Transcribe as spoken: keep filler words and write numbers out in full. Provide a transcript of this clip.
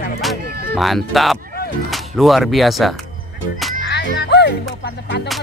Mantap, luar biasa.